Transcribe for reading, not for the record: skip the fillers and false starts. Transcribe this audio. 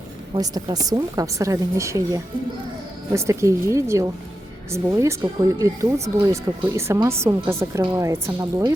Ось така сумка, всередині ще є ось такий відділ з блискавкою, і тут з блискавкою, і сама сумка закривається на блискавку.